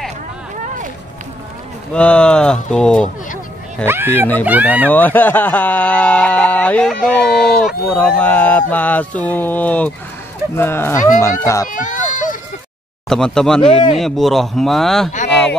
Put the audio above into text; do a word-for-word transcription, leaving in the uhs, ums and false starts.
Wah, tuh. Happy nih Bu Nano. Hidup Bu Rohmat masuk. Nah, mantap. Teman-teman, ini Bu Rohmah.